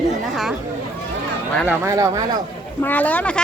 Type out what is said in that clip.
นี่นะคะ มาแล้วมาแล้วมาแล้ว มาแล้วนะคะ